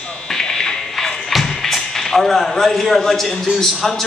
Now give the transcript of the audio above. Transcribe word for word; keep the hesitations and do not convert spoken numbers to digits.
All right, right here I'd like to introduce Hunter.